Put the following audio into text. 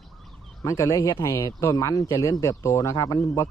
มันก็เลยเฮ็ดให้ต้นมันเจริญเติบโตนะครับ มันบ่